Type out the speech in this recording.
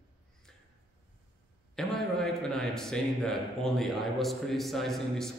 Am I right when I am saying that only I was criticizing this